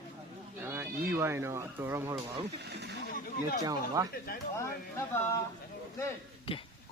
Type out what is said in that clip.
ဒါကညီးသွားရင်တော့တော်တော့မဟုတ်တော့ပါဘူး။ညကြမ်းပါပါ။ ကဲ။